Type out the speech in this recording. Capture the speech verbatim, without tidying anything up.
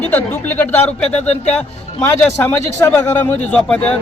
तिथं डुप्लिकेट दारू पितात आणि त्या माझ्या सामाजिक सभागृहामध्ये झोपात्यात.